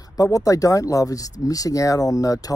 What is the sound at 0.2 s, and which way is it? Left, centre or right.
Speech, left.